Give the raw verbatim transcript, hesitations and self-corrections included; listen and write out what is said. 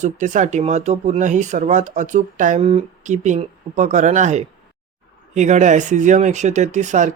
अचूकतेसाठी महत्त्वपूर्ण ही सर्वात अचूक टाइमकीपिंग उपकरण आहे. ही घड्याळ सीझियम एकशे तेहतीस सारखी.